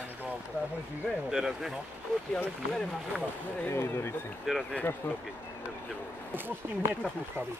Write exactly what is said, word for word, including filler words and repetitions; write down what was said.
Teraz nie. Teraz nie. Pustím, hneď sa postaví.